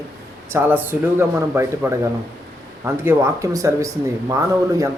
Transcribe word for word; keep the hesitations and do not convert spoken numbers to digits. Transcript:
చాలా సులువుగా మనం బయటపడగలం. అందుకే వాక్యం సెలవిస్తుంది, మానవులు ఎంత.